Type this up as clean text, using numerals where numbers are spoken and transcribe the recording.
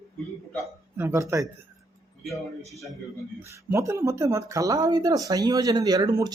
Full ಪುಟ. ಬರ್ತಾ ಇತ್ತು. ಉದಯವಾಣಿ ವಿಶೇಷಾಂಕದಲ್ಲಿ ಬಂದಿದೆ. ಮೊದಲು ಮತ್ತೆ ಮತ್ತೆ ಕಲಾವಿದರ ಸಂಯೋಜನೆಯಿಂದ ಎರಡು ಮೂರು.